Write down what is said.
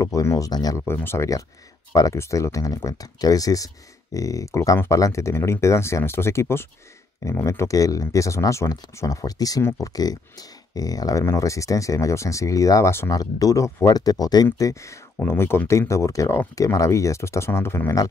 Lo podemos dañar, lo podemos averiar, para que ustedes lo tengan en cuenta. Que a veces colocamos parlantes de menor impedancia a nuestros equipos. En el momento que él empieza a sonar, suena fuertísimo porque al haber menos resistencia y mayor sensibilidad va a sonar duro, fuerte, potente. Uno muy contento porque, oh, qué maravilla, esto está sonando fenomenal.